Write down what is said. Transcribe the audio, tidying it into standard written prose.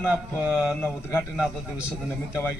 ಉದ್ಘಾಟನೆ ಆದ ದಿವಸದ ನಿಮಿತ್ತವಾಗಿ.